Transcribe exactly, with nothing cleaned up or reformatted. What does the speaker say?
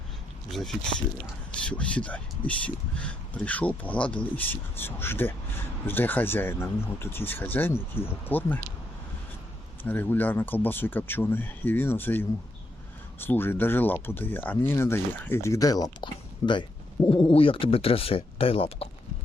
Зафіксуємо. Все, сідай. І сів. Прийшов, погладили і сів. Все, жде. Жде хазяїна. В нього тут є хазяїн, який його кормить регулярно колбасою копченою. І він оце йому служить, навіть лапу дає, а мені не дає. Едік, дай лапку. Дай. У, як тебе трясе, дай лапку.